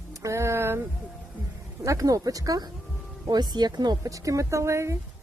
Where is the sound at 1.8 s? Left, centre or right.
Right.